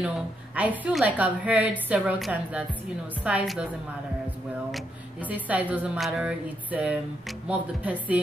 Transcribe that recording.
I feel like I've heard several times that, you know, size doesn't matter as well. They say size doesn't matter, it's more of the person.